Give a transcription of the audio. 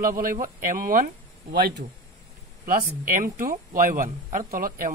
ওলাব লাগিব M1 Y2 plus M2 Y1 আৰু তলত এম।